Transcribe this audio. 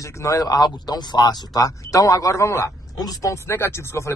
Que não é algo tão fácil, tá? Então agora vamos lá. Um dos pontos negativos que eu falei